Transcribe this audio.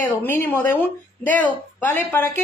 Mínimo de un dedo, ¿vale? ¿Para qué?